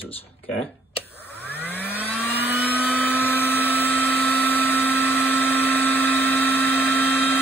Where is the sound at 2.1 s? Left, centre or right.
Centre.